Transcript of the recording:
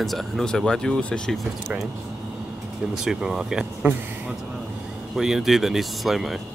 And also, why do you also shoot 50 frames in the supermarket? What's the matter? What are you going to do that needs slow-mo?